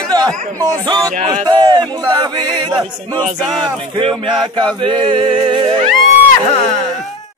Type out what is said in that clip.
Nos últimos termos da vida, nos campos que eu me acabei.